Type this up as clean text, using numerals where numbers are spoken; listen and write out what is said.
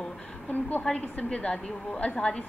उनको हर किस्म की आज़ादी हो, वो आज़ादी।